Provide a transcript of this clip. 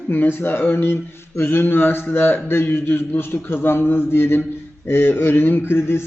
Mesela örneğin özel üniversitelerde %100 burslu kazandınız diyelim. Öğrenim kredisi.